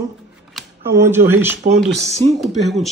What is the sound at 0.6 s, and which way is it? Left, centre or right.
Camera, centre.